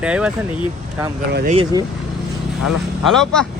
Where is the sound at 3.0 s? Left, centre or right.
Centre.